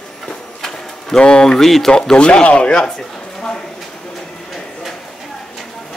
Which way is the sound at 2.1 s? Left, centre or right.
Left.